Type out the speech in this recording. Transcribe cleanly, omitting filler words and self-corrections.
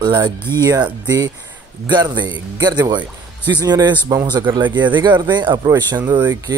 La guía de Gardevoir. Sí, señores, vamos a sacar la guía de Garde, aprovechando de que